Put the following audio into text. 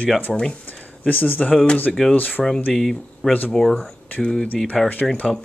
You got for me. This is the hose that goes from the reservoir to the power steering pump.